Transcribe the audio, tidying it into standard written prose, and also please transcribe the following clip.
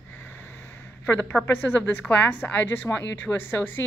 For the purposes of this class, I just want you to associate